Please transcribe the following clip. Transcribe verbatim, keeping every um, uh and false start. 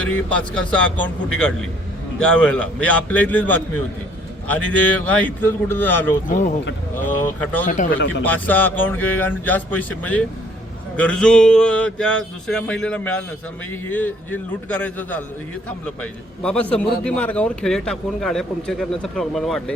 तरी पाच का सहा अकाउंट खोटी काढली त्यावेळेला, म्हणजे आपल्या इथलीच बातमी होती आणि ते हा इथलंच कुठं झालं होतं अं, खटाव की पाच सहा अकाउंट आणि जास्त पैसे म्हणजे गरजू त्या दुसऱ्या महिलेला मिळालं नसतं. म्हणजे हे जे लूट करायचं झालं हे थांबलं पाहिजे. बाबा, समृद्धी मार्गावर खिळे टाकून गाड्या पंक्चर करण्याचं प्रमाण वाढलंय.